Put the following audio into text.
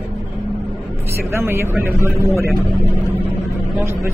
Всегда мы ехали вдоль моря. Может быть,